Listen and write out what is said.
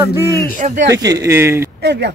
Bir evde Peki Ev yap.